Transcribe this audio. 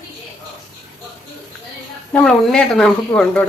നമ്മൾ ഉണ്ണിയേട്ടൻ നമുക്ക് കൊണ്ടു.